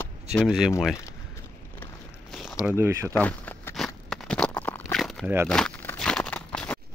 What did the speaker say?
чем зимой. Пройду еще там рядом.